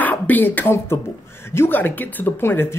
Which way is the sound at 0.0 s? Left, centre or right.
Left.